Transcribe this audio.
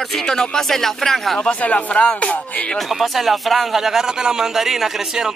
No pases la franja. No pases la franja, no pases la franja, agárrate las mandarinas, crecieron.